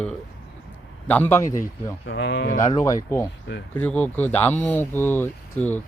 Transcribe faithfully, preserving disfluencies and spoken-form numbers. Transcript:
난방이 돼 있고요. 아, 예, 난로가 있고 네. 그리고 그 나무 그, 그.